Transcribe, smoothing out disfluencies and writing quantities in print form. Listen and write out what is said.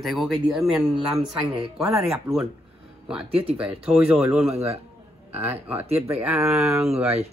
Thấy có cái đĩa men lam xanh này quá là đẹp luôn. Họa tiết thì phải thôi rồi luôn mọi người ạ. Đấy, họa tiết vẽ người.